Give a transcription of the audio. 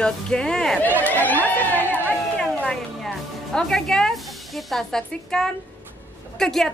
Joget dan masih banyak lagi yang lainnya. Oke guys, kita saksikan kegiatan.